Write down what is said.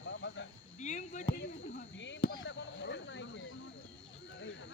ডিম।